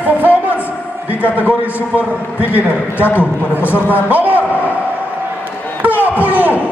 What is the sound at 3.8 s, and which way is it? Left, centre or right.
Speech, right.